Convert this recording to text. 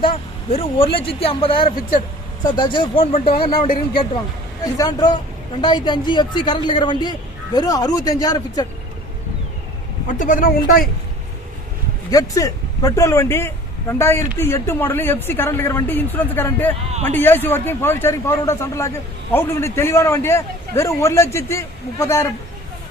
தான் வெறும் 1,50,000 fixed sir. தயவுசெய்து ஃபோன் பண்ணிட்டு வாங்க, என்ன வண்டி இருக்குன்னு கேட்டு வாங்க. சாண்ட்ரோ 2005, எஃப்சி கரண்ட்ல இருக்கிற வண்டி, வெறும் 65,000 ஃபிக்ஸட். அடுத்து பார்த்தீங்கன்னா Hyundai gets petrol வண்டி, 2008 மாடல், எஃப்சி கரண்ட்ல இருக்கிற வண்டி, இன்சூரன்ஸ் கரண்ட் வண்டி, AC working, power steering, power window, central lock, outlook வண்டி, தெளிவான வண்டி, வெறும் 1,30,000.